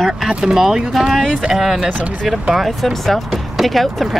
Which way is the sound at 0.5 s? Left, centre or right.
Centre.